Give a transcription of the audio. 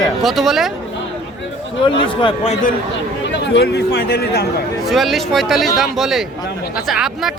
কত বলে? 40 কয়, 45, 44, 45 দাম কয়। 44-45 দাম বলে। আচ্ছা, আপনার।